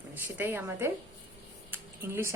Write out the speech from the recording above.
সেটাই আমাদের ইংলিশ।